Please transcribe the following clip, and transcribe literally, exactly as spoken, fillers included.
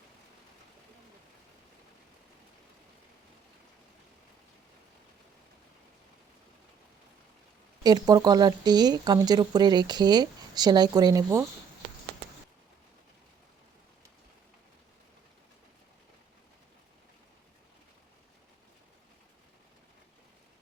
এরপর কলারটি কামিজের উপরে রেখে সেলাই করে নেব।